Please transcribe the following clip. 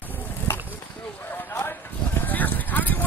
Seriously, how do you want